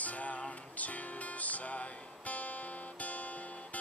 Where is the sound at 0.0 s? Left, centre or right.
Left.